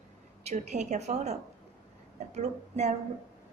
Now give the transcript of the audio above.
To take a photo. The